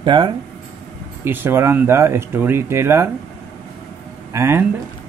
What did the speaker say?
Iswaran the storyteller and.